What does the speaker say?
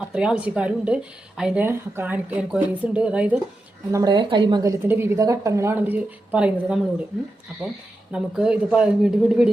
അത്രയും ആവശ്യക്കാരുണ്ട്, അതിന്റെ എൻക്വയറീസ് ഉണ്ട്. അതായത് നമ്മുടെ കരിമംഗല്യത്തിന്റെ വിവിധ ഘട്ടങ്ങളാണ് അവർ പറയുന്നത് നമ്മളോട്. അപ്പം നമുക്ക് ഇതിപ്പോൾ വീണ്ടും വീണ്ടും വീഡിയോ.